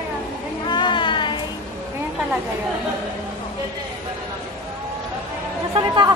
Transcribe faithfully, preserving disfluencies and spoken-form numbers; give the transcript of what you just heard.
Hi! Ganyan talaga yun. Nasalita ka.